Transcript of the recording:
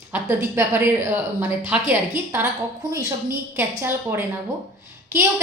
আত্মাধিক ব্যাপারের মানে থাকে আর কি, তারা কখনো এসব নিয়ে ক্যাচাল করে না গো, কেউ।